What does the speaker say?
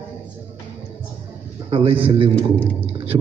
الله يسلمكم.